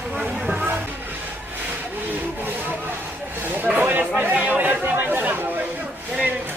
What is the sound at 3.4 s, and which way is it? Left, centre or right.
Chatter, right.